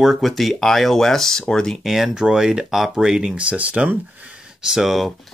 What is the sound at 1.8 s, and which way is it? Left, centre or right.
Speech, centre.